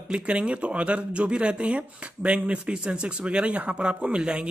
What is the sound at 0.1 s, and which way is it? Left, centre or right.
Speech, right.